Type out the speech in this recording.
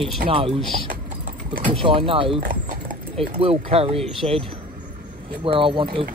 Its nose, because I know it will carry its head where I want to.